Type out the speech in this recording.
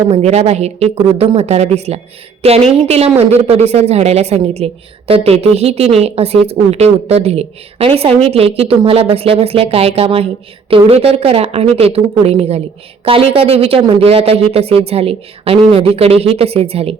मंदिराबाहेर एक वृद्ध म्हातारा दिसला. त्यानेही तिला मंदिर परिसर झाडायला सांगितले, तर तेथेही तिने असेच उलटे उत्तर दिले आणि सांगितले की तुम्हाला बसल्या बसल्या काय काम आहे, तेवढे तर करा, आणि तेथून पुढे निघाली. कालिका देवीच्या मंदिरातही तसेच झाले आणि नदीकडेही तसेच झाले.